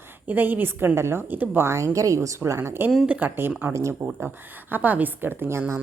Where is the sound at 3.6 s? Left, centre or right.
Right.